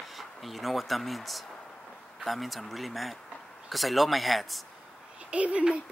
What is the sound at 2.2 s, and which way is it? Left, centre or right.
Speech, centre.